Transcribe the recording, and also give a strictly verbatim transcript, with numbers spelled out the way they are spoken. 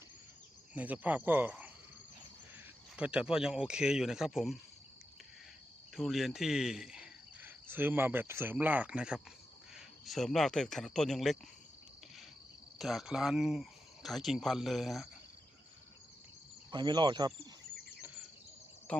ในสภาพก็ ก็จัดว่ายังโอเคอยู่นะครับผม ทุเรียนที่ ซื้อมาแบบเสริมรากนะครับ เสริมรากแต่ขนาดต้นยังเล็ก จากร้านขายกิ่งพันธุ์เลยฮะ ไปไม่รอดครับ